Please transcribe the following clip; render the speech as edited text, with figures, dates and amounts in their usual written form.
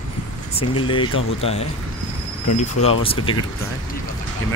Single day का होता है, 24 आवर्स का टिकट होता है। ये।